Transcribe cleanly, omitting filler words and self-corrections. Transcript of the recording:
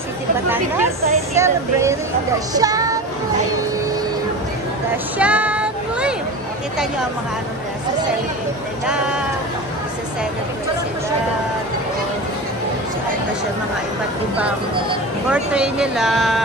City, Batangas, celebrating the Shanlim. The Shanlim. Kita nyo ang mga ano nila, sa celebrate nila, sa celebrate sila doon. So, ito siya, mga iba't ibang birthday nila.